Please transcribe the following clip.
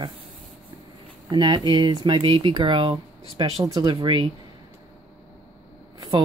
And that is my baby girl special delivery faux.